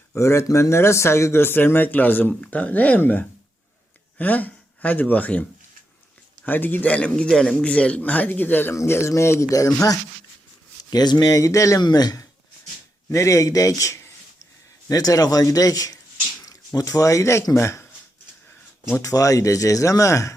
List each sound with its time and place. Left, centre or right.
0.2 s a man's voice: left
8.7 s speech: left
10.8 s speech: left
11.3 s speech: left
11.8 s speech: left
13.1 s speech: left
18.9 s speech: left